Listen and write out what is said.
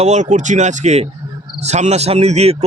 ব্যবহার করছি না আজকে, সামনাসামনি দিয়ে।